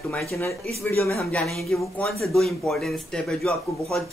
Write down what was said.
To my channel. इस video में हम जानेंगे कि वो कौन से दो इंपॉर्टेंट स्टेप है जो आपको बहुत